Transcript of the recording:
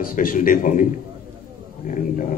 Special day for me and.